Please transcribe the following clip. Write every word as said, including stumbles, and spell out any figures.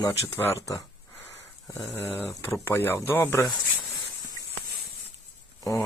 Четверта е, пропаяв добре.